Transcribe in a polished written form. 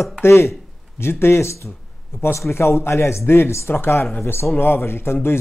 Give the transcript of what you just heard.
T de texto. Eu posso clicar, aliás, deles trocaram, é a versão nova, a gente está no